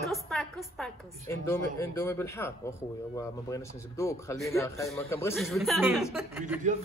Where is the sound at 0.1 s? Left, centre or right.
Centre.